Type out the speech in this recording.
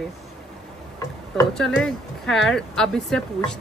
तो चले खैर अब इससे पूछते।